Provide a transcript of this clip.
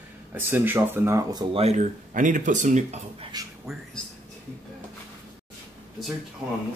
I cinch off the knot with a lighter. I need to put some new, oh, actually, where is that tape at? Is there, hold on.